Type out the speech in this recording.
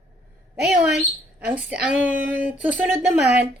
Ngayon, ang susunod naman,